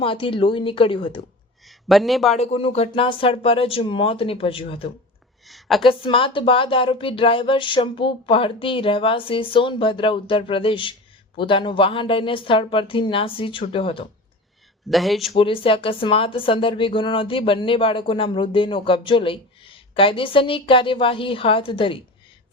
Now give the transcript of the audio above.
માંથી લોહી નીકળ્યું હતું. બંને બાળકોનું ઘટના સ્થળ પર જ મોત નીપજ્યું હતું. અકસ્માત બાદ આરોપી ડ્રાઈવર શંપુ ભારતી, રહેવાસી સોનભદ્ર, ઉત્તર પ્રદેશ, પોતાનું વાહન લઈને સ્થળ પરથી નાસી છૂટ્યો હતો. દહેજ પોલીસે અકસ્માત સંદર્ભે ગુનો નોંધી બંને બાળકોના મૃતદેહનો કબજો લઈ કાયદેસરની કાર્યવાહી હાથ ધરી.